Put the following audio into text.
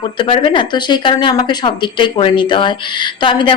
করতে পারবে না, তো সেই কারণে আমাকে সব দিকটাই করে নিতে হয়। তো আমি দেখো।